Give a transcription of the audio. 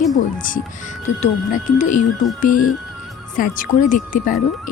বলছি। তো তোমরা কিন্তু ইউটিউবে সার্চ করে দেখতে পারো।